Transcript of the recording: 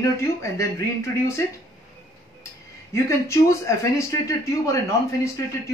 Inner tube and then reintroduce it. You can choose a fenestrated tube or a non-fenestrated tube.